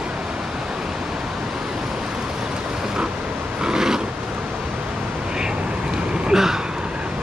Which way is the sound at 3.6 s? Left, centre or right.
Centre.